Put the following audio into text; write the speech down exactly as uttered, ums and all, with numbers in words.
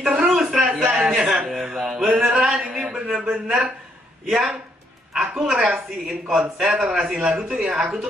Terus rasanya. Yes, bener banget. Beneran ini bener-bener yang aku ngereaksiin konser atau ngereaksiin lagu tuh yang aku tuh.